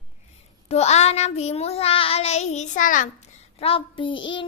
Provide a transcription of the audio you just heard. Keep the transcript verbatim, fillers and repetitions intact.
Doa Nabi Musa alaihi salam. Rabbi.